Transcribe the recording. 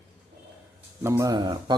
நம்ம.